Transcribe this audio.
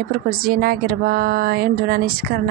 फोरखौ जि नागिरबाय उन्दुनानै सिखारना।